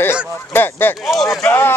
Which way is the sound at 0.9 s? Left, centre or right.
Centre.